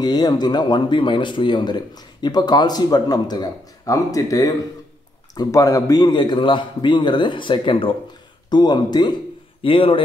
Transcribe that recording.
ஏ அமுத்தினா 1b minus 2a வந்துடும். இப்போ கால்சி button அமுத்துங்க. அமுத்திட்டு இப்போ பாருங்கள், பின்னு கேட்குதுங்களா? பிங்கிறது செகண்ட் ரோ, 2 அமுத்தி ஏனுடைய.